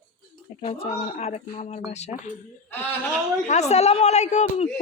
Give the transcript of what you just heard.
এটা হচ্ছে আমার আরেক মামার বাসা। আসসালামু আলাইকুম।